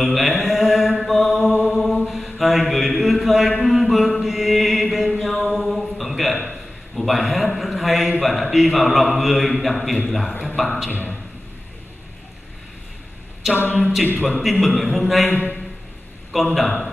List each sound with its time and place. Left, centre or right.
0.0 s mantra: centre
3.6 s chant: centre
4.9 s a sound: centre
9.6 s a man's voice: centre
13.4 s a capella: centre
14.4 s a man's voice: centre
15.2 s a man's voice: left
16.3 s a man's voice: centre